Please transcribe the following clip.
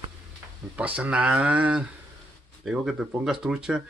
No pasa nada. Te digo que te pongas trucha.